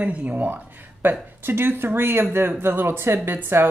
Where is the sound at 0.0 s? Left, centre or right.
Centre.